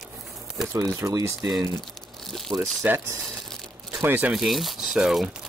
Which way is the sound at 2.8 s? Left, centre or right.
Right.